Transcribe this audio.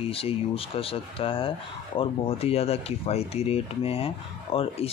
इसे यूज़ कर सकता है और बहुत ही ज़्यादा किफ़ायती रेट में है। और इस।